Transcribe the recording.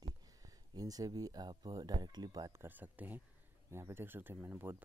इनसे भी आप डायरेक्टली बात कर सकते हैं। यहाँ पे देख सकते हैं मैंने बहुत।